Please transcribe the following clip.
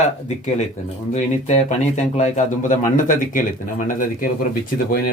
ದಿಕ್ಕೆಲ್ ಇತ್ತಂಡು. ಒಂದು ಇನಿತೆ ಪಣಿ ತೆಂಕುಲಾಯ್ಕ ದುಂಬದ ಮಣ್ಣದ ದಿಕ್ಕೆಲ್ ಇತ್ತಂಡು. ಮಣ್ಣದ ದಿಕ್ಕೆಲ್ ಪೂರ ಬಿಚ್ಚಿದ ಪೋಯಿನ.